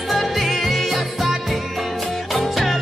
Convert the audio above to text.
I did, yes I did. I'm telling.